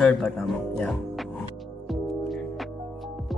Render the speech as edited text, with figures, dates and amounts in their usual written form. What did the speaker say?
But yeah.